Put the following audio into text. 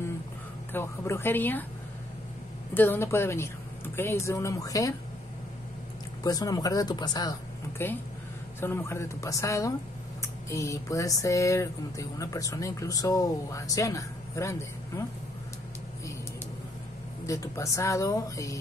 Trabajo de brujería, ¿de dónde puede venir? ¿Ok? Es de una mujer, puede ser una mujer de tu pasado, ¿ok? Es una mujer de tu pasado y puede ser, como te digo, una persona incluso anciana, grande, ¿no? Y de tu pasado.